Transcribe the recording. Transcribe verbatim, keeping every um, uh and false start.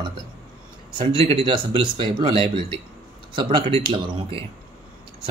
Sundry creditors bills payable liability. So அப்படின்னா கிரெடிட்டில் வரும். Okay.